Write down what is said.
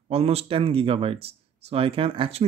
Almost 10 gigabytes. So I can actually